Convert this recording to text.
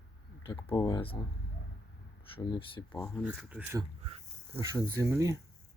Так повезло, що не всі пагони тут ось аж від землі.